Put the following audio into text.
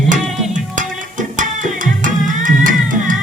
அரளி உனக்கு தானம்மா.